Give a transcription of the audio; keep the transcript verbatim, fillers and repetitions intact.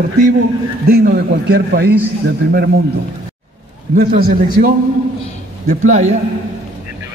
Deportivo digno de cualquier país del primer mundo. Nuestra selección de playa.